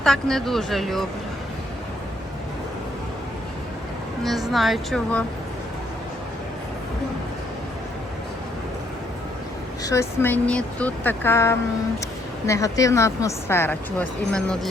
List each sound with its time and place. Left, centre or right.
0.0 s speech: centre
4.2 s speech: centre
9.8 s speech: centre